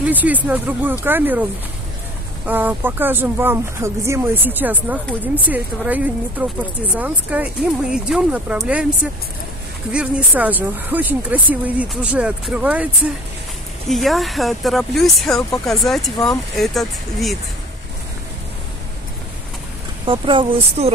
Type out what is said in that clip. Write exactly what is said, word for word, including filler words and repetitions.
Переключусь на другую камеру. Покажем вам, где мы сейчас находимся. Это в районе метро Партизанская. И мы идем, направляемся к вернисажу. Очень красивый вид уже открывается. И я тороплюсь показать вам этот вид. По правую сторону.